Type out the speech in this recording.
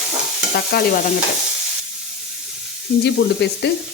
தக்காளி வதங்கட்டும். இஞ்சி பூண்டு பேஸ்ட்டு.